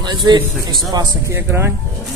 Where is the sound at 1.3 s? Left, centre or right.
Right.